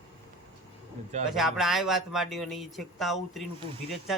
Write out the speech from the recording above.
પછી આપણે આ વાત માંડી ને એ છેક ત્યાં ઉતરીને ઊભી રહે.